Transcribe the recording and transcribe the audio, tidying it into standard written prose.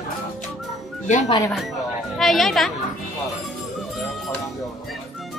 一样一半的吧。哎，一样一半。